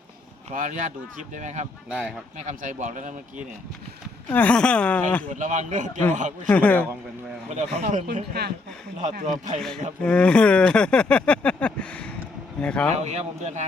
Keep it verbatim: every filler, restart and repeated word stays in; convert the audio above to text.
ขออนุญาตดูคลิปได้ไหมครับ ได้ครับ แม่คำไซบอกแล้วนะเมื่อกี้เนี่ยใครดูดระวังเด้อแกบอก เดี๋ยวของเป็นแม่ ไม่ได้ของ ขอบคุณค่ะขอบคุณค่ะ รอดตัวไปนะครับ เนี่ยครับ โอเคครับผมเดินทาง